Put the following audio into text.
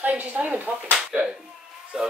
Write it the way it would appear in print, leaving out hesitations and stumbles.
Like, she's not even talking. Okay, so.